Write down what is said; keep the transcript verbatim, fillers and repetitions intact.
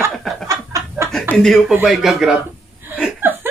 Hindi mo pa ba igagrab?